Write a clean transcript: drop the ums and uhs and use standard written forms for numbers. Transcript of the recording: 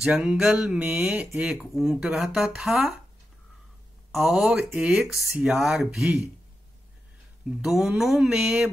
जंगल में एक ऊंट रहता था और एक सियार भी। दोनों में।